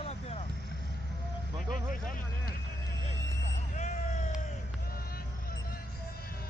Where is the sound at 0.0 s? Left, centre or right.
Left.